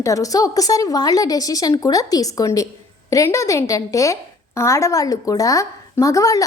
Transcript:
So ఒక్కసారి వాళ్ళ decision కూడా తీసుకోండి. రెండోది ఏంటంటే ఆడవాళ్ళు కూడా మగవాళ్ళు.